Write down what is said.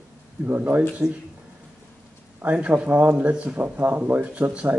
Über 90. Ein Verfahren, letzte Verfahren läuft zurzeit.